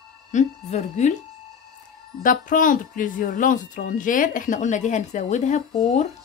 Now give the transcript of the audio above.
Virgule d'apprendre plusieurs langues étrangères، إحنا قلنا دي هنزودها pour.